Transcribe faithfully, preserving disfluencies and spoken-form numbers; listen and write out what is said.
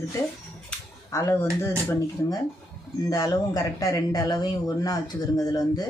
அளவு வந்து இது பண்ணிக்கிறோங்க. இந்த அளவும் கரெக்டாக ரெண்டு அளவையும் ஒன்றா வச்சுக்கிறோங்க. இதில் வந்து.